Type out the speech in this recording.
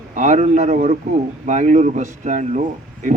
6:30 వరకు బెంగళూరు బస్ స్టాండ్లో.